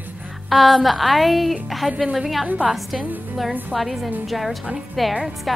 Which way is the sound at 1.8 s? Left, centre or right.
Centre.